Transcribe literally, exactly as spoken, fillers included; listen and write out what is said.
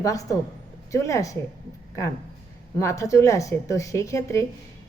বাস্তব চলে আসে, কান মাথা চলে আসে। তো সেই ক্ষেত্রে।